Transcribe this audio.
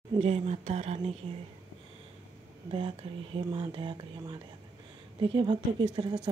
जय माता रानी की दया करिए, हे माँ दया करिए, माँ दया करिए। देखिए भक्तों किस तरह से।